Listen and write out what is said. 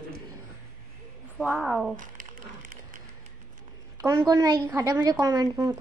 वाह, कौन कौन मैगी खाता है मुझे कमेंट में।